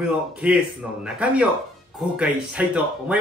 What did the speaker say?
のケースの中身を公開したいと思います。